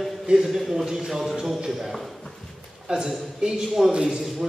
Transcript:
Here's a bit more detail to talk to you about. As in, each one of these is